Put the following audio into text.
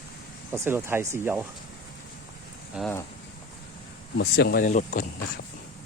ก็เซโรไทยสีเหยา มาเสี่ยงไว้ในรถก่อนนะครับ